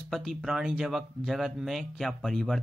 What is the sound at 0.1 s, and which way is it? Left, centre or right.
Speech, centre.